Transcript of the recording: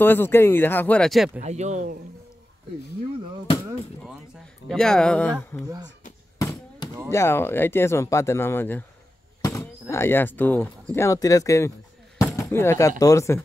Todos esos Kevin y deja fuera a Chepe. Ay, yo. 11. Ya. Ya, ahí tiene su empate nada más ya. Ah, ya estuvo. Ya no tires, Kevin. Mira, 14.